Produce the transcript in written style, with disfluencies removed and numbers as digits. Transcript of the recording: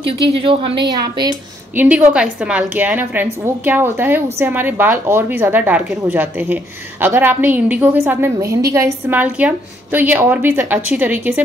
क्योंकि जो हमने यहाँ पे इंडिगो का इस्तेमाल किया है ना फ्रेंड्स, वो क्या होता है, उससे हमारे बाल और भी ज़्यादा डार्कर हो जाते हैं। अगर आपने इंडिगो के साथ में मेहंदी का इस्तेमाल किया तो ये और भी अच्छी तरीके से